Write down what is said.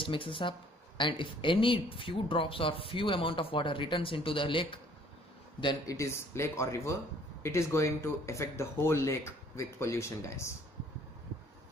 Mixes up, and if any few drops or few amount of water returns into the lake, then it is lake or river, it is going to affect the whole lake with pollution, guys.